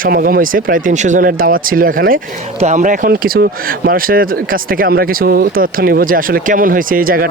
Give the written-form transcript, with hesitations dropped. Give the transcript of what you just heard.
সমাগম হয়েছে, প্রায় 300 জনের দাওয়াত ছিল এখানে। তো আমরা এখন কিছু মানুষের কাছ থেকে আমরা কিছু তথ্য নিব যে আসলে কেমন হয়েছে এই জায়গাটা।